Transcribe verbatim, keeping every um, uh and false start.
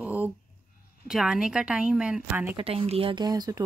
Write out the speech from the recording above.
जाने का time and आने का टाइम दिया गया है। सो।